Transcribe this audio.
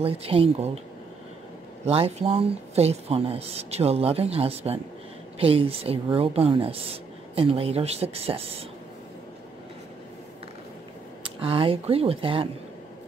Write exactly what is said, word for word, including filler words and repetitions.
Tangled, lifelong faithfulness to a loving husband pays a real bonus in later success. I agree with that.